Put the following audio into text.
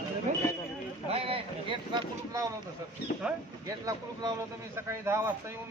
नाही, गेटला कुलूप लावलं होतं सर. गेटला कुलूप लावलं होतं. मी सकाळी 10 वाजता येऊन.